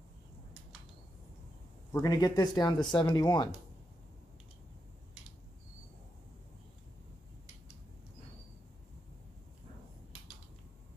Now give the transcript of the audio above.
We're going to get this down to 71.